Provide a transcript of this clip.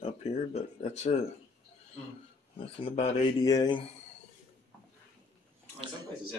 Up here, but that's it. Nothing about ADA. I mean, some places.